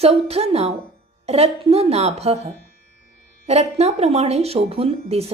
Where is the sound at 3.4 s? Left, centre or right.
Right.